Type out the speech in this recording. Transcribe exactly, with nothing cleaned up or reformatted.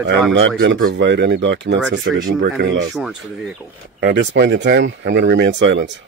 I am not going to provide any documents since I didn't break any laws. Insurance for the vehicle. At this point in time, I'm going to remain silent.